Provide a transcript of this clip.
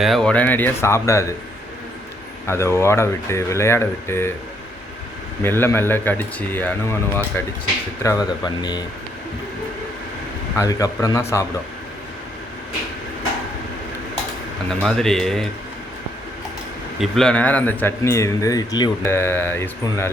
உடனடியாக சாப்பிடாது. அதை ஓட விட்டு விளையாட விட்டு மெல்ல மெல்ல கடித்து அணு அணுவாக கடித்து சித்திரவதை பண்ணி அதுக்கப்புறம் தான் சாப்பிடும். அந்த மாதிரி இவ்வளோ நேரம் அந்த சட்னி இருந்து இட்லி விட்ட ஸ்பூனில்.